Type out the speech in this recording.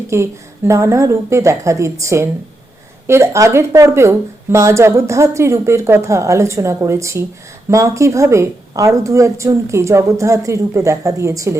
নানা রূপে দেখা দিচ্ছেন। এর আগের পর্বেও মা জগদ্ধাত্রী রূপের কথা আলোচনা করেছি। মা কিভাবে আরও দু একজনকে জগদ্ধাত্রী রূপে দেখা দিয়েছিলেন।